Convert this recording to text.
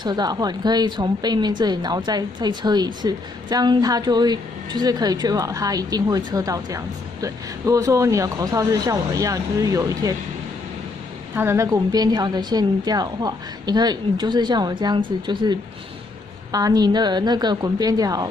车到的话，你可以从背面这里，然后再车一次，这样它就会就是可以确保它一定会车到这样子。对，如果说你的口罩是像我一样，就是有一些它的那个滚边条的线掉的话，你就是像我这样子，就是把你的那个滚边条。